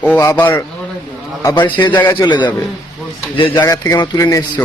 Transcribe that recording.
ও আবার আবার সে জায়গায় চলে যাবে, যে জায়গা থেকে আমরা তুলে নিয়ে এসেছি।